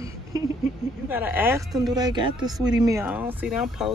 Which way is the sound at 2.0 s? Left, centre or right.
Centre.